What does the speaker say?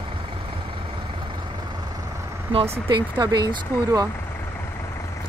Nossa, o tempo tá bem escuro, ó.